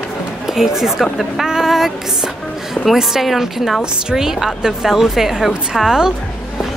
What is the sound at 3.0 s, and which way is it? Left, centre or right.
Speech, centre.